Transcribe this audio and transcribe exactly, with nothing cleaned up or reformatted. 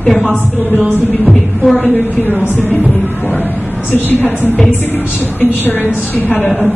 Their hospital bills would be paid for and their funerals would be paid for. So she had some basic insurance. She had a, a